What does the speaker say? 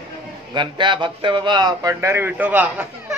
गणप्या भक्त बाबा, पंढरी विठोबा.